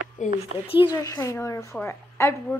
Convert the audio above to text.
Is the teaser trailer for Edward.